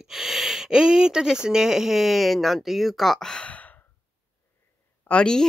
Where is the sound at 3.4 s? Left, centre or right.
Left.